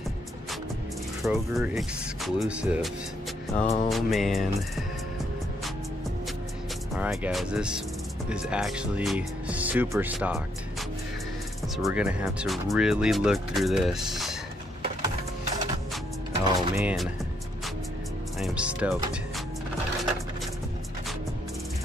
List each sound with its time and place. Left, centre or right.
1.2 s speech: centre
3.6 s music: left
3.9 s speech: centre
7.0 s speech: centre
11.7 s speech: centre
16.4 s speech: centre
18.4 s speech: centre